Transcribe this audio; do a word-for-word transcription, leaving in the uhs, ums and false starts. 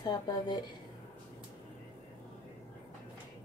Top of it.